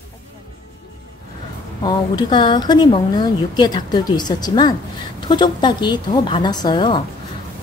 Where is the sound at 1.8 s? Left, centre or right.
Centre.